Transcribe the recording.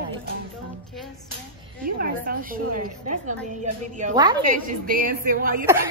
You are so short. That's gonna be in your video. Why do you just dancing while you?